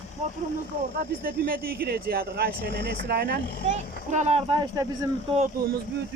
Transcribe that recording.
Motorumuz da orada. Biz de BİM'e gireceğiz Ayşe'yle, Esra'yla. Buralarda işte bizim doğduğumuz, büyüdüğümüz.